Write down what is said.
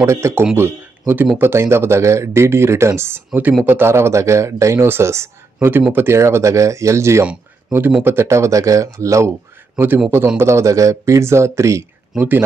உடைத்த கொம்பு, 135வதாக DD returns, 136வதாக dinosaurs, 137வதாக LGM, 138வதாக love, 139வதாக pizza 3, 100.